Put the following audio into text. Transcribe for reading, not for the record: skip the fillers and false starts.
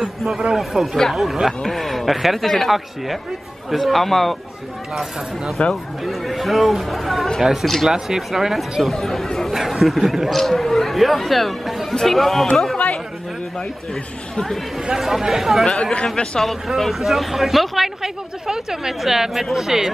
Mevrouw een foto. Ja. Ja. Gerrit is in actie, hè? Dus allemaal... Zo. Zo. Ja, Sinterklaas heeft er alweer uitgezocht. Ja. Zo. Misschien mogen wij... Wij ook nog even best al op de foto. Mogen wij nog even op de foto met de Sint?